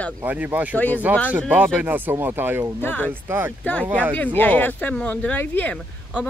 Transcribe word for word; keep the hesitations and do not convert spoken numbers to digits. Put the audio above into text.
Pani Basiu, to, to jest ważne, zawsze baby że- nas omatają. No tak, to jest tak. no Tak, ja wiem, zło. Ja jestem mądra i wiem. O.